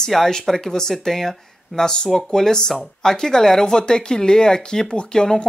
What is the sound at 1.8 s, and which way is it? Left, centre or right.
Speech, left.